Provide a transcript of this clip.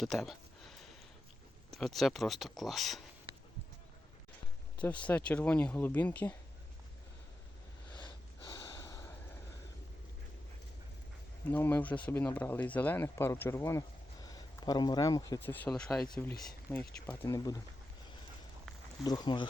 До тебе. Оце просто клас. Це все червоні голубінки. Ну, ми вже собі набрали і зелених, пару червоних, пару муремухів. Це все лишається в лісі. Ми їх чіпати не будемо. Вдруг може.